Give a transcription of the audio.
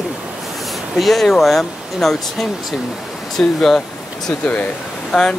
But yeah, here I am, you know, attempting to do it. And